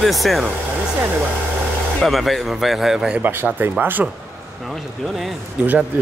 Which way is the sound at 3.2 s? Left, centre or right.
Right.